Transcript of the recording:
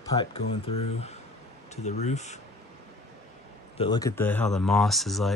Pipe going through to the roof. But look at how the moss is